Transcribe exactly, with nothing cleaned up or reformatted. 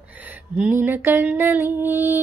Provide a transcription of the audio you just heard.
ನಿನ್ನ ಕಣ್ಣಲ್ಲಿ.